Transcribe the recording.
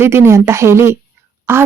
ಬಂದಿದ್ದೀನಿ ಅಂತ ಹೇಳಿ ಆ.